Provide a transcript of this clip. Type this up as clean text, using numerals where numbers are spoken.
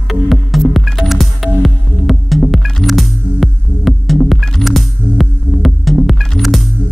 (no speech)